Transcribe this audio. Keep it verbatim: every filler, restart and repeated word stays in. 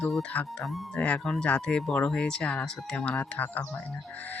তবু থাকতাম। তো এখন যাতে বড় হয়েছে আর সত্যি আমার আর থাকা হয় না।